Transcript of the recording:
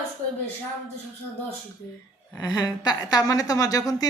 কই বেশি, আমি তো সবসময় 10ই কই। হ্যাঁ, তার মানে তোমার যখন 3